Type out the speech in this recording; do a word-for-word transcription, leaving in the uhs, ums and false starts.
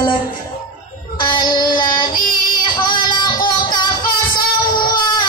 لك. الذي خلقك فسواك.